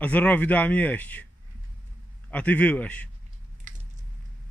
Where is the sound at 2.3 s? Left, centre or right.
Centre.